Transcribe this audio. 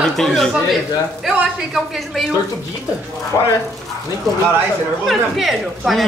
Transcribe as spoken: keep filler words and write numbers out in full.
Entendi. Eu achei que é um queijo meio... Tortuguita? Parece. Nem comi. Caralho, você é nervoso mesmo. Queijo?